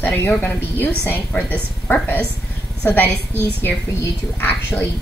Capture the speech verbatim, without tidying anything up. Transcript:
that you're gonna be using for this purpose, so that it's easier for you to actually